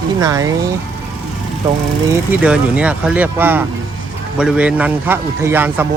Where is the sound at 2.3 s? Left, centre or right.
Centre.